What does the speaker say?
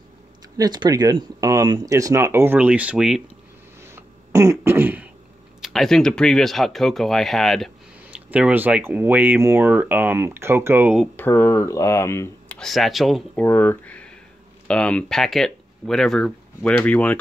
It's pretty good. It's not overly sweet. I think the previous hot cocoa I had, there was like way more cocoa per satchel or packet, whatever you want to